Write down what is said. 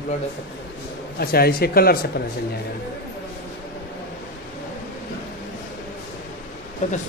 Blood है तो। अच्छा, इसे कलर से पता चल जाएगा। तो।